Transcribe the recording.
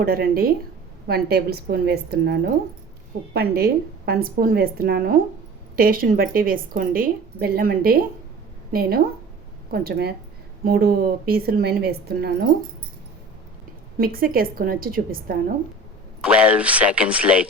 Powder అండి 1 table spoon వేస్తున్నాను. ఉప్పు అండి 1 స్పూన్ వేస్తున్నాను. టేస్ట్ని బట్టి వేసుకోండి. బెల్లం అండి నేను కొంచెమే 3 పీసుల మీద వేస్తున్నాను. మిక్సీకి వేసుకొని వచ్చి చూపిస్తాను. 12 seconds later.